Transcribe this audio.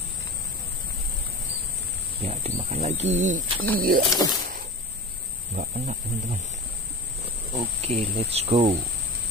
Ya, dimakan lagi. Iya. Nggak kena teman-teman. Oke, let's go.